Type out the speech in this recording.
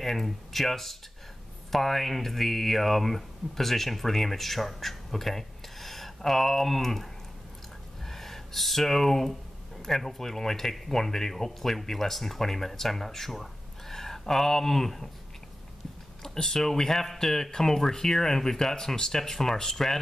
and just find the position for the image charge, okay? And hopefully it'll only take one video. Hopefully it will be less than 20 minutes, I'm not sure. So we have to come over here and we've got some steps from our strategy.